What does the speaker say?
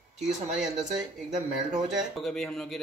चीज़ हमारी अंदर से एकदम मेल्ट हो जाए। तो अभी हम लोग की।